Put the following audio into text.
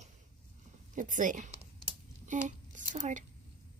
Let's see. It's so hard.